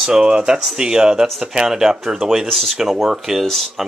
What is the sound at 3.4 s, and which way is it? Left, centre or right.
Speech, centre.